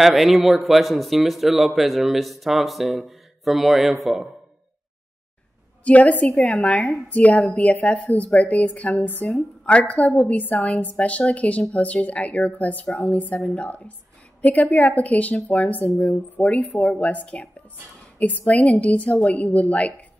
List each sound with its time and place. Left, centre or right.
0.0 s speech: centre
5.9 s a woman's voice: left